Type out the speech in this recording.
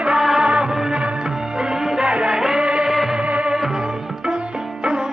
वाहून सुंदर हे.